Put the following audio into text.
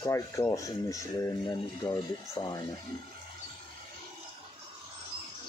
Quite coarse initially and then it got a bit finer.